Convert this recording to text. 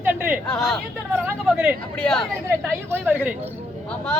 சென்று நான் ஈசன் வர வாங்க போகிறேன். அப்படியா? போய் வருகிறேன் தாயி, போய் வருகிறேன். ஆமா.